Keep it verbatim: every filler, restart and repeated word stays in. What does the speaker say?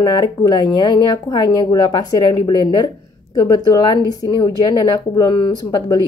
Menarik gulanya. Ini aku hanya gula pasir yang di blender. Kebetulan di sini hujan dan aku belum sempat beli.